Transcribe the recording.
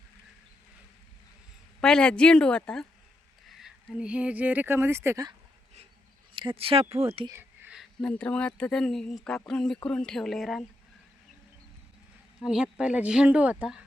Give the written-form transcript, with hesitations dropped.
पहिल्या ह्यात झेंडू होता आणि हे जे रिकामं दिसते का, त्यात शापू होती. नंतर मग आता त्यांनी काकरून बिकरून ठेवलं आहे रान. आणि ह्यात पहिला झेंडू होता.